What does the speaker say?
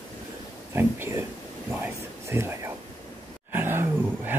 Thank you. Nice. See you later. Hello.